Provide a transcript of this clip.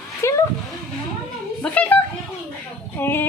Ciluk. Bekekok.